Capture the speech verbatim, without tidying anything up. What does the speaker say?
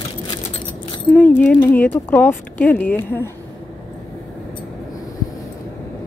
नहीं ये नहीं, ये तो क्रॉफ्ट के लिए है।